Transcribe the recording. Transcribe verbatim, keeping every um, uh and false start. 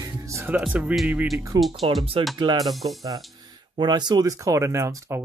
So that's a really, really cool card. I'm so glad I've got that. When I saw this card announced, I was